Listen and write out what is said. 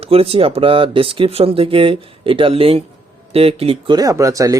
করেছি। আপনারা ডেসক্রিপশন থেকে এটা লিঙ্কতে ক্লিক করে আপনারা চাইলে।